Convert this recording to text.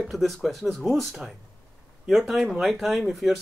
To this question is whose time? Your time, my time, if you're